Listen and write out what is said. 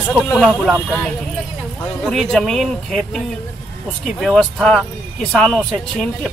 इसको पुनः गुलाम करने के लिए पूरी जमीन, खेती, उसकी व्यवस्था किसानों से छीन के।